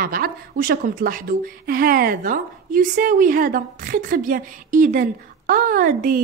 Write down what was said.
بعض. واش راكم تلاحظوا؟ هذا يساوي هذا، très très bien. إذا AD.